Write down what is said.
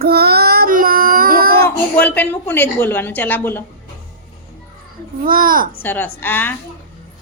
ઘ મ. હું બોલ પેન મૂકું ને એ જ બોલવાનું. ચાલ, આ બોલો. વ. સરસ. આ?